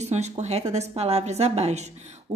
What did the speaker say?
Corretas das palavras abaixo.